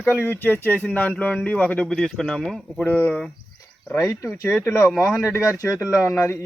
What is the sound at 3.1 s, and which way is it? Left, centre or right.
Speech, centre.